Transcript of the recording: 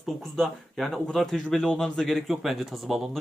9'da yani o kadar tecrübeli olmanıza gerek yok bence tazı balonda.